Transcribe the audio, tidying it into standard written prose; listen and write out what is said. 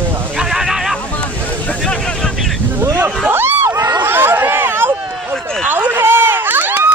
Out है।